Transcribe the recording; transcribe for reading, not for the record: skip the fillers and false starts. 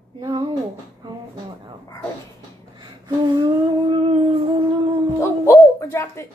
No, no, no, no. Oh, I dropped it.